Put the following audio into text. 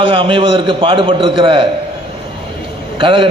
அமைவதற்கு பாடுபட்டிருக்கிற கழக.